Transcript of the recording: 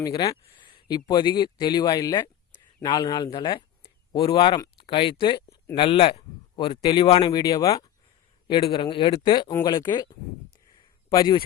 காமிக்கிறேன். இப்போதைக்கு தெளிவாக இல்லை. 4 நாள் இருந்தால ஒரு வாரம் கழித்து நல்ல ஒரு தெளிவான வீடியோவாக எடுக்கிறேங்க. எடுத்து உங்களுக்கு பதிவு.